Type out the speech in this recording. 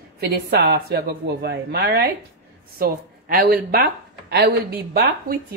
For the sauce we are going to go over him, alright? So I will be back with you.